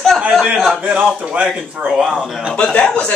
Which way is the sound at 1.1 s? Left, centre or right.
Right.